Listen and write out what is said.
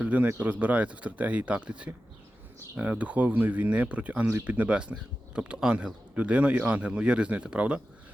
Людина, яка розбирається в стратегії і тактиці духовної війни проти ангелів піднебесних. Тобто ангел, людина і ангел. Ну, є різниця, правда?